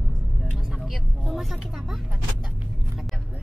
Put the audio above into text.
Rumah sakit. Rumah sakit apa? Kartika.